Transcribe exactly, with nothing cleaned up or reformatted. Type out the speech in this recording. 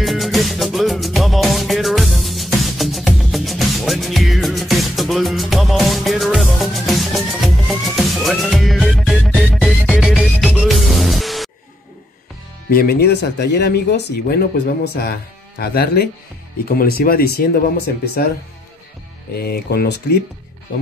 You get the blues, come on, get a rhythm. When you get the blues, come on, get a rhythm. When you get, get, get, get, get, get the blues. Bienvenidos al taller, amigos, y bueno, pues vamos a, a darle. Y como les iba diciendo, vamos a empezar eh, con los clips.